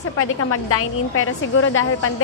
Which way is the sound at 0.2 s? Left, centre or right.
Left.